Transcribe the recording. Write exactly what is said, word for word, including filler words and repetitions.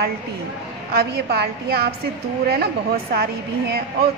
बाल्टी, अब ये बाल्टियाँ आपसे दूर है ना, बहुत सारी भी हैं और।